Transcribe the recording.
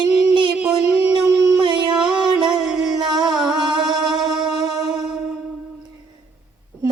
എന്റെ പൊന്നുമ്മയാണല്ല.